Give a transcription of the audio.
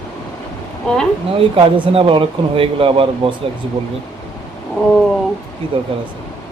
হ্যাঁ। না, ওই কাজ আছে না, আবার অনেকক্ষণ হয়ে গেলে আবার বসরা কিছু বলবে। ও। কি দরকার আছে?